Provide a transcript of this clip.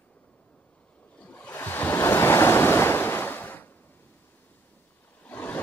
(no speech)